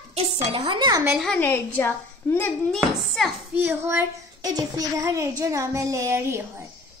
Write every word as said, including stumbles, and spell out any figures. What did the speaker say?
Issa li ħa nagħmel, ħa nerġa' nibni saff ieħor, jiġifieri ħa nerġa' nagħmel layer ieħor.